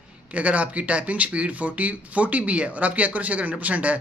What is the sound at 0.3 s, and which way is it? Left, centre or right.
Speech, right.